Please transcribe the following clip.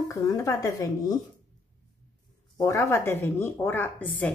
Când ora va deveni ora 10.